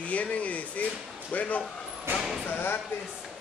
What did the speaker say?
Vienen y decir, bueno, vamos a darles.